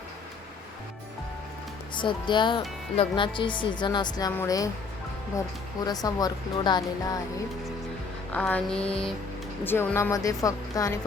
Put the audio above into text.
सध्या लग्नाची सीझन असल्यामुळे भरपूर असा वर्कलोड आलेला आहे आणि जेवणामध्ये फक्त आणि.